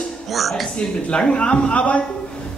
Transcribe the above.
Work. Weitestgehend mit langen Armen arbeiten.